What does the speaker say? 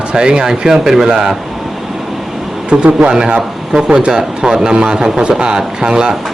ใช้งานเครื่องเป็นเวลา ทุกๆวันนะครับ ก็ควรจะถอดนำมาทำความสะอาดครั้งละ